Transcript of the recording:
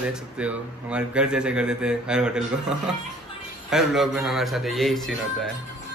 देख सकते हो हमारे घर जैसे कर देते हैं हर होटल को। हर व्लॉग में हमारे साथ यही सीन होता है।